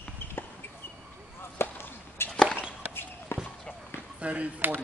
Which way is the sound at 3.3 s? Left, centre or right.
Left.